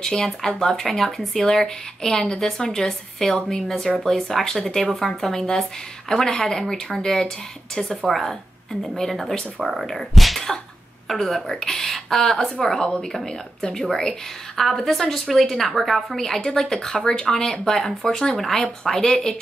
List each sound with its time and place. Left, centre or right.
0.0 s speech: centre
5.3 s a woman's voice: centre
16.9 s speech: centre